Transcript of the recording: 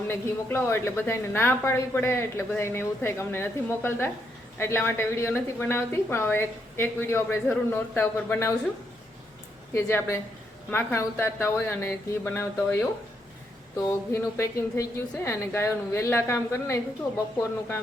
અમને ઘી મોકલાવો એટલે બધાને ના પાડવી પડે, એટલે બધાને એવું થાય કે અમને નથી મોકલતા, એટલા માટે વિડીયો નથી બનાવતી. પણ હવે એક વિડીયો આપણે જરૂર નોરતા ઉપર બનાવશું કે જે આપણે માખણ ઉતારતા હોય અને ઘી બનાવતા હોય એવું. તો ઘીનું પેકિંગ થઈ ગયું છે અને ગાયોનું વહેલા કામ કરી નાખ્યું હતું, બપોરનું કામ.